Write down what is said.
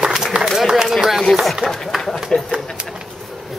Third round on Brambles.